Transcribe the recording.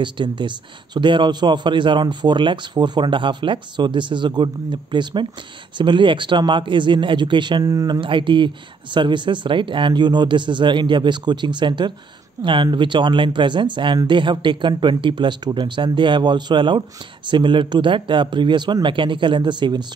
In this. So their also offer is around 4 lakhs, 4.5 lakhs. So this is a good placement. Similarly, Extramarks is in education IT services, right? And you know this is a India based coaching center and which online presence, and they have taken 20 plus students, and they have also allowed, similar to that previous one, mechanical and the civil.